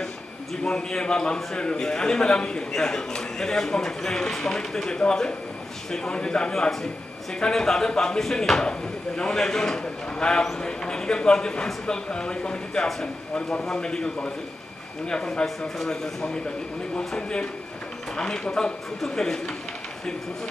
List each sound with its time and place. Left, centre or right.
0.7 s a man's voice: centre